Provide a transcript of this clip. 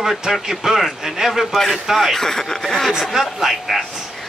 Turkey burned and everybody died. It's not like that.